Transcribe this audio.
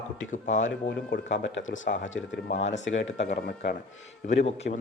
കുട്ടിക്ക് പാല് പോലും കൊടുക്കാൻ പറ്റാത്തൊരു സാഹചര്യത്തിൽ മാനസികമായിട്ട് തകർന്നിക്കാണ്. ഇവർ മുഖ്യമന്ത്രി.